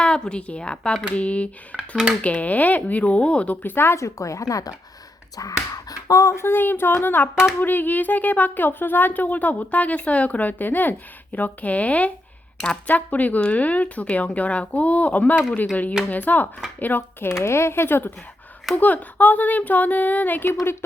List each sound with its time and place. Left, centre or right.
0.0 s speech: centre
1.7 s speech: right
2.2 s speech: left
3.6 s speech: left
3.9 s speech: left
6.1 s speech: left
17.3 s speech: left
18.8 s speech: left